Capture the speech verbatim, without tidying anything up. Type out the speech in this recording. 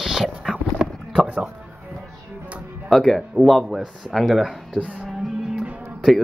Shit, ow. Cut myself. Okay, Loveless. I'm gonna just take this.